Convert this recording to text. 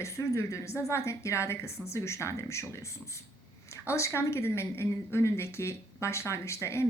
Sürdürdüğünüzde zaten irade kasınızı güçlendirmiş oluyorsunuz. Alışkanlık edinmenin önündeki başlangıçta en